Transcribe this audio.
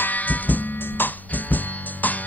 (no speech)